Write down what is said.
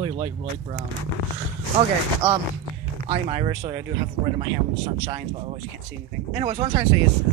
Light, light brown. Okay, I'm Irish, so I do have red in my hair when the sun shines, but I always can't see anything. Anyways, what I'm trying to say is,